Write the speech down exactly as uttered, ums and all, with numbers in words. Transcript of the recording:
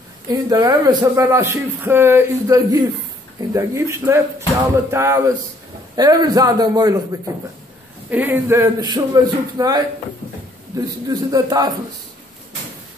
און דער אמת'ער בן השפחה איז דער גוף, און דער גוף שלעפט צו אלע תאוות, ער וויל זיין דער מולך בכיפה, און די נשמה זאגט ניין, דאס דאס איז דער תכלית.